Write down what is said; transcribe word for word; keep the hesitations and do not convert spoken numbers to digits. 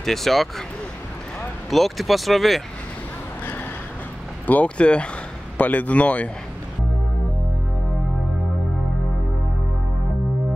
Tiesiog plaukti pasroviui. Plaukti palei Dunojų.